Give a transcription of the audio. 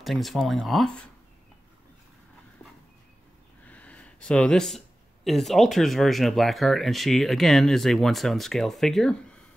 Things falling off. So this is Alter's version of Blackheart, and she, again, is a 1/7 scale figure.